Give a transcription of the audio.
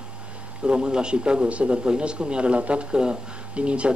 Român la Chicago, Sever Voinescu, mi-a relatat că din inițiativa